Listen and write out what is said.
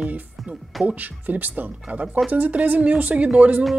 No coach Felipe Stando. O cara tá com 413 mil seguidores no